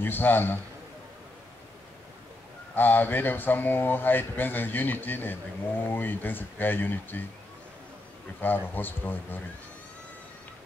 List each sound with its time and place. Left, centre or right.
0.0 s speech: left
2.7 s speech: left
8.4 s speech: left